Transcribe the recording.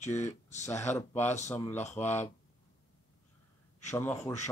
چې سحر پاڅم له خواب، شمه.